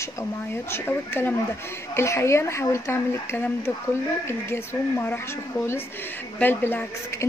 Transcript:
أو معيطش أو الكلام ده. الحقيقة أنا حاولت اعمل الكلام ده كله، الجاثوم ما راحش خالص، بل بالعكس.